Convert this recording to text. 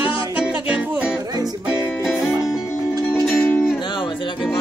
Kanta kaya po. Aray, si Mayay naman. Na, wa sila kay.